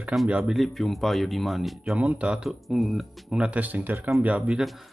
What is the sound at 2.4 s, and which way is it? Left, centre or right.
Speech, centre.